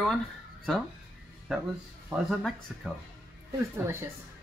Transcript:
Everyone, so that was Plaza Mexico. It was delicious.